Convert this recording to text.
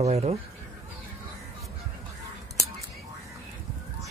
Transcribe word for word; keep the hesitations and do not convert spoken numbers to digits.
Wire.